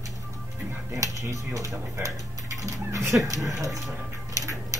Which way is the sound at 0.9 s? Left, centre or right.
Right.